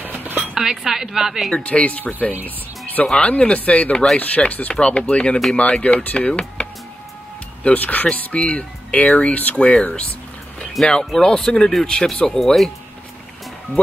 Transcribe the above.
I'm excited about these. Taste for things. So I'm gonna say the Rice Chex is probably gonna be my go-to. Those crispy, airy squares. Now, we're also gonna do Chips Ahoy.